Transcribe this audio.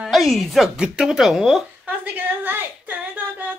はい、じゃあグッドボタンを押してください。チャンネル登録。